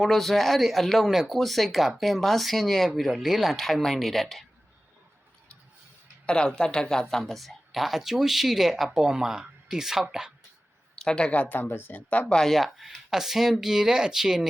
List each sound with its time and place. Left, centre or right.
0.0 s speech: centre
6.2 s speech: centre
10.9 s a woman's voice: centre; by 12.3 s left
12.3 s speech: centre